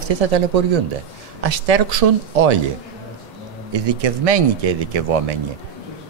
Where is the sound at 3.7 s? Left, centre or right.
Right.